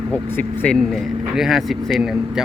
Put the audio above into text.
60 เซนเนี่ยหรือ 50 เซนเนี่ยจะ